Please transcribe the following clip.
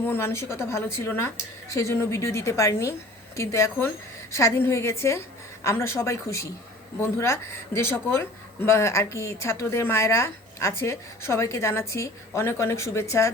মন মানসিকতা ভালো ছিল না, সেজন্য ভিডিও দিতে পারিনি, কিন্তু এখন স্বাধীন হয়ে গেছে, আমরা সবাই খুশি। বন্ধুরা, যে সকল বা আর কি ছাত্রদের মায়েরা আছে সবাইকে জানাচ্ছি অনেক অনেক শুভেচ্ছা।